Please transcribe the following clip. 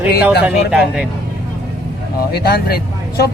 3,800. Oh, 800. So,